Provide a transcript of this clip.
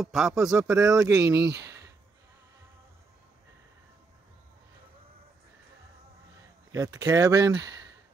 Papa's up at Allegheny. Got the cabin.